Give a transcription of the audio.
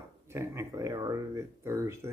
Technically, I ordered it Thursday.